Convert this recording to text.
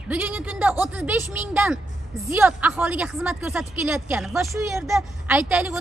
Bugungi kunda 35 mingdan ziyod aholiga xizmat ko'rsatib kelayotgan va shu yerda aytaylik.